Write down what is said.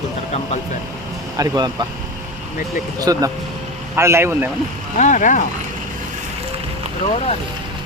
Compulsory. అడిగి పోదాంపా. మెట్లెక్కి. చూద్దాం. ఆడ లైవ్ ఉందా ఏమన్నా? రా. రోడ్ అది.